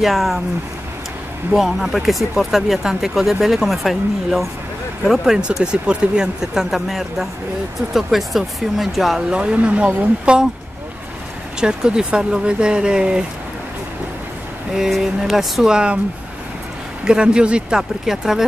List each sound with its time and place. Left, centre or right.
0.0 s speech: centre
1.5 s speech: centre
5.4 s speech: centre
9.3 s speech: centre
11.6 s speech: centre
14.7 s speech: centre
17.0 s speech: centre